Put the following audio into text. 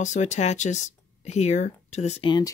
Also attaches here to this anterior.